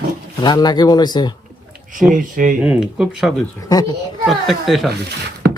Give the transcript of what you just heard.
রান্না কেমন হয়েছে? সেই সেই। খুব স্বাদ হয়েছে, প্রত্যেকটাই স্বাদ হয়েছে।